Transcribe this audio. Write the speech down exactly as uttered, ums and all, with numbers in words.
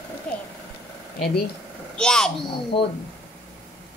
Okay. Ready? Ready. Hold.